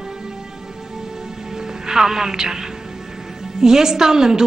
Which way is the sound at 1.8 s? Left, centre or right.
Centre.